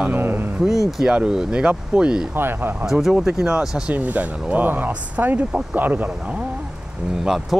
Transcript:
雰囲気あるネガっぽい叙情的な写真みたいなのは。スタイルパックあるからな。うん、まあと。